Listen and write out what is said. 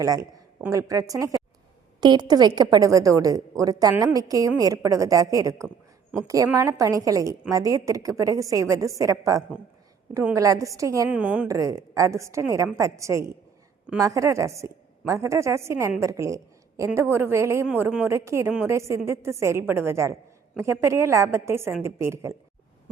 உங்கள் பிரச்சனைகள் தீர்த்து வைக்கப்படுவதோடு ஒரு தன்னம்பிக்கையும் ஏற்படுவதாக இருக்கும். முக்கியமான பணிகளை மதியத்திற்கு பிறகு செய்வது சிறப்பாகும். இன்று உங்கள் அதிர்ஷ்ட எண் 3, அதிர்ஷ்ட நிறம் பச்சை. மகர ராசி. மகர ராசி நண்பர்களே, எந்த ஒரு வேலையும் ஒரு முறைக்கு இருமுறை சிந்தித்து செயல்படுவதால் மிகப்பெரிய லாபத்தை சந்திப்பீர்கள்.